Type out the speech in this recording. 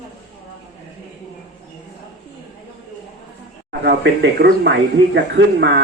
เราเป็นเด็กรุ่นใหม่ที่จะขึ้นมา